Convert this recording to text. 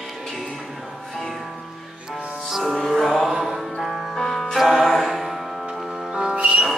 Thinking of you, it's the wrong time.